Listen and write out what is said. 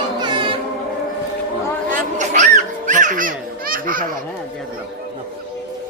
Shopping এ 20,000, হ্যাঁ, দিয়ে দিলাম। নাও।